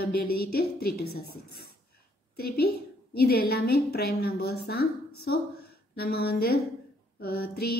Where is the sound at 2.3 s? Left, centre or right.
Left.